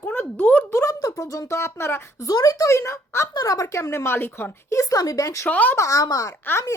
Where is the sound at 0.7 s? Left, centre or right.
Left.